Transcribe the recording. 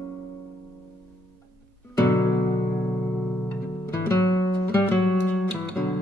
(no speech)